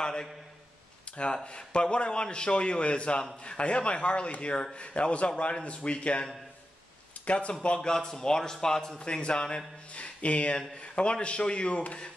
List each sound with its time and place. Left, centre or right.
0.0 s a man's voice: left
1.1 s speech: left
7.2 s speech: left
7.6 s a man's voice: left
8.9 s speech: left
9.9 s speech: left